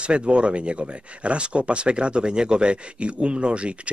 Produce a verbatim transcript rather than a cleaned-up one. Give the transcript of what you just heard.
sve dvorove njegove, raskopa sve gradove njegove i umnoži.